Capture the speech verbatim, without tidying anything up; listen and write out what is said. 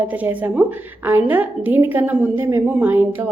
అయితే చేసాము. అండ్ దీనికన్నా ముందే మేము మా ఇంట్లో.